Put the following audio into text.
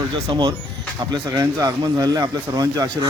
समोर आपल्या सगळ्यांचं आगमन झालेलं आहे. आपल्या सर्वांचे आशीर्वाद.